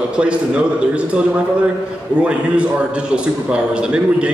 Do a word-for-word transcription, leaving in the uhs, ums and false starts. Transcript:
A place to know that there is intelligent life out there. We want to use our digital superpowers that maybe we gain.